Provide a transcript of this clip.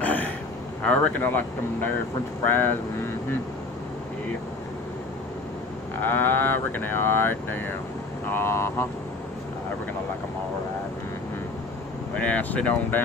I reckon I like them there French fries. Mm-hmm. Yeah. I reckon they all right there. Uh-huh. I reckon I like them all right. Mm-hmm. When I sit on down.